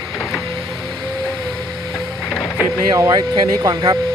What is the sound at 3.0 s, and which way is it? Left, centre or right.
Speech, right.